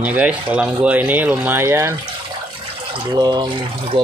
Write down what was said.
Ya guys, kolam gua ini lumayan belum gua.